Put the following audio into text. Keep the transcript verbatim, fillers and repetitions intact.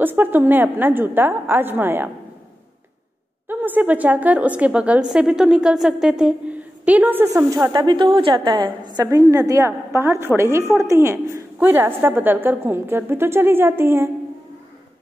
उस पर तुमने अपना जूता आजमाया। तुम उसे बचाकर उसके बगल से भी तो निकल सकते थे। टीलों से समझौता भी तो हो जाता है। सभी नदियां पहाड़ थोड़े ही फोड़ती हैं, कोई रास्ता बदलकर घूमकर भी तो चली जाती हैं।